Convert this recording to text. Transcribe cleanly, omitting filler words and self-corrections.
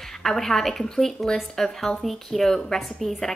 I would have a complete list of healthy keto recipes that I